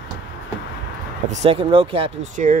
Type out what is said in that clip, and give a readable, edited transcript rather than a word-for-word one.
Got the second row captain's chair.